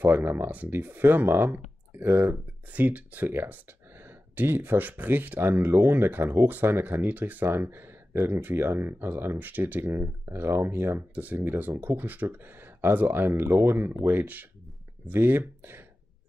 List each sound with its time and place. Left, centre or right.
0.0 s speech: right